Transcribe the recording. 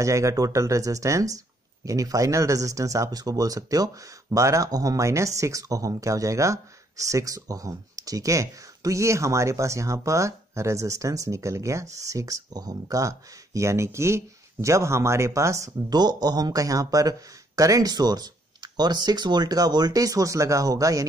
जाएगा total resistance, यानी final resistance आप इसको बोल सकते हो, 12 ohm minus 6 ohm क्या हो जाएगा, 6 ओम। ठीक है, तो ये हमारे पास यहाँ पर रेजिस्टेंस निकल गया 6 ओम का। यानी कि जब हमारे पास 2 ओम का यहाँ पर करंट सोर्स और 6 वोल्ट का वोल्टेज सोर्स लगा होगा, यानी।